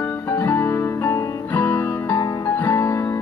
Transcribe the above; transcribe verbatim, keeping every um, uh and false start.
(no speech)